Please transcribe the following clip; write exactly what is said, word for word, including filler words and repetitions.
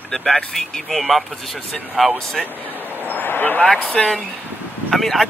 The back seat, even with my position sitting how I would sit, relaxing. I mean, I